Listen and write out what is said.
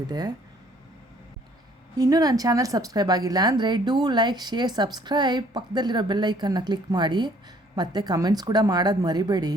ಇದೆ. ಇನ್ನೂ ನನ್ನ ಚಾನಲ್ ಸಬ್ಸ್ಕ್ರೈಬ್ ಆಗಿಲ್ಲ ಅಂದರೆ do like, share, subscribe. ಪಕ್ಕದಲ್ಲಿರೋ ಬೆಲ್ಲೈಕನ್ನ ಕ್ಲಿಕ್ ಮಾಡಿ ಮತ್ತು ಕಮೆಂಟ್ಸ್ ಕೂಡ ಮಾಡೋದು ಮರಿಬೇಡಿ.